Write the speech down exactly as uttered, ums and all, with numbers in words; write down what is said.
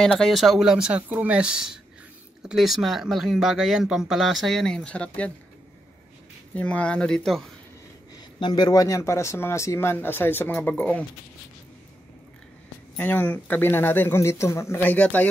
Na kayo sa ulam sa crew mess. At least ma malaking bagay yan, pampalasa yan eh, masarap yan. Yung mga ano dito. Number one yan para sa mga seaman aside sa mga bagoong. Yan yung kabina natin. Kung dito nakahiga tayo.